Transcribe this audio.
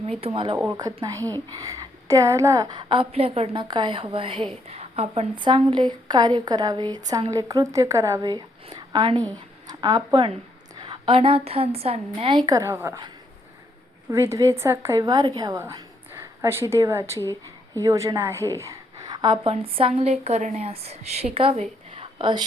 मी तुम्हाला ओळखत नाही. त्याला आपल्याकडनं काय हवं आहे? आपण चांगले कार्य करावे, चांगले कृत्य करावे आणि आपण अनाथांचा न्याय करावा, विधवेचा कैवार घ्यावा, अशी देवाची योजना आहे. आपण चांगले करण्यास शिकावे.